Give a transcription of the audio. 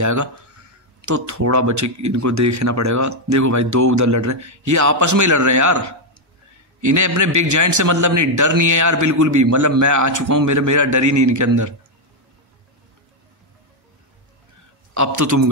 जाएगा। तो थोड़ा बचे इनको देखना पड़ेगा। देखो भाई दो उधर लड़ रहे हैं, ये आपस में ही लड़ रहे हैं यार। इन्हें अपने बिग जायंट से मतलब नहीं, डर नहीं है यार बिल्कुल भी। मतलब मैं आ चुका हूँ, मेरा डर ही नहीं इनके अंदर। अब तो तुम।